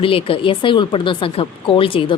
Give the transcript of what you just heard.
ലേക്ക് SI ഉൾപ്പെടുന്ന സംഘം call ചെയ്തത്.